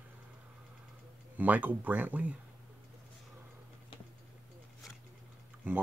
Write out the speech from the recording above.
Michael Brantley.